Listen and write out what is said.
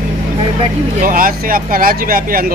बैठी हुई है। तो आज से आपका राज्यव्यापी आंदोलन।